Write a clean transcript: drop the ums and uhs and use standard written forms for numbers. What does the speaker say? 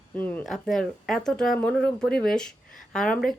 আপনার এতটা মনোরম পরিবেশ। আর আমরা।